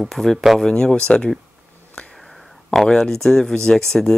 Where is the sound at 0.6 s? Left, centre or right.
Centre.